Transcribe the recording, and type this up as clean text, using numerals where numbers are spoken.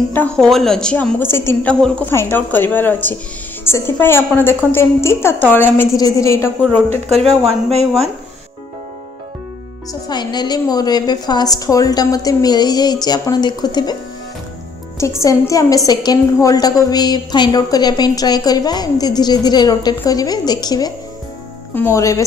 ତିନିଟା ହୋଲ୍ ଅଛି, ଆମକୁ ସେଇ ତିନିଟା ହୋଲ୍କୁ ଫାଇଣ୍ଡ ଆଉଟ୍ କରିବାର ଅଛି। ସେଥିପାଇଁ ଆପଣ ଦେଖନ୍ତୁ, ଏମିତି ତା ତଳେ ଆମେ ଧୀରେ ଧୀରେ ଏଇଟାକୁ ରୋଟେଟ୍ କରିବା one by one. Show finally ମୋର ଏବେ ଫାଷ୍ଟ ହୋଲ୍ଟା ମୋତେ ମିଳିଯାଇଛି, ଆପଣ ଦେଖୁଥିବେ। ଠିକ୍ ସେମିତି ଆମେ ସେକେଣ୍ଡ ହୋଲ୍ଟାକୁ ବି ଫାଇଣ୍ଡ ଆଉଟ୍ କରିବା ପାଇଁ ଟ୍ରାଏ କରିବା। ଏମିତି ଧୀରେ ଧୀରେ ରୋଟେଟ୍ କରିବେ, ଦେଖିବେ ମୋର ଏବେ।